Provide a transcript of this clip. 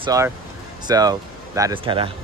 are. So that is kind of